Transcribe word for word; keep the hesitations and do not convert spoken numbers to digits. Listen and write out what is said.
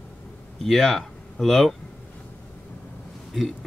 Yeah. Hello? He,